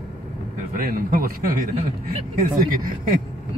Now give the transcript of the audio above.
El freno, me volteó a mirar.